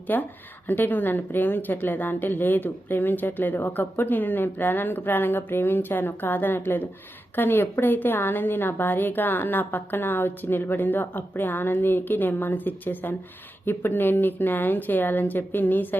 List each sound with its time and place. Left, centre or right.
0.1 s speech: left